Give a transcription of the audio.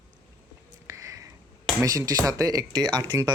মেশিনটির সাথে একটি আর্থিং।